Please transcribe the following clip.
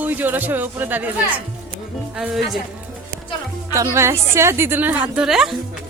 ওই যে ওরা সবাই উপরে দাঁড়িয়ে রয়েছে, আর ওই যে তন্ময় আসছে দিদুনের হাত ধরে।